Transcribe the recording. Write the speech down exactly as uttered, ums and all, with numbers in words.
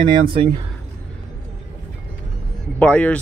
Financing. Buyer's